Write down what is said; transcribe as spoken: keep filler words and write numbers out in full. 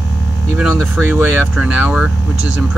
Even on the freeway after an hour, which is impressive.